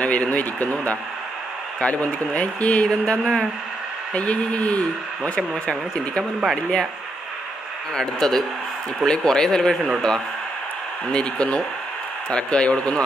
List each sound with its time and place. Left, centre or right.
0.0 s a man's voice: left
3.1 s speech: centre
4.1 s a man's voice: left
6.5 s speech: centre
7.9 s speech: centre
11.1 s a man's voice: left